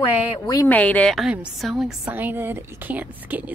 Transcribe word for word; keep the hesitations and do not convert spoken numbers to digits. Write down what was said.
Anyway, we made it. I'm so excited. You can't get